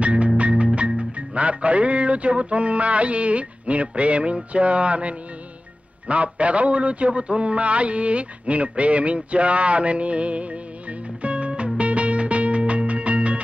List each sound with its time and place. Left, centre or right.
0.0 s music: right
4.5 s a man's voice: right